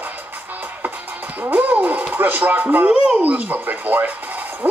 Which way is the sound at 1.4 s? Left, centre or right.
Right.